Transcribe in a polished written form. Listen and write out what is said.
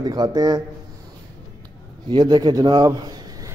दिखाते हैं। ये देखें जनाब।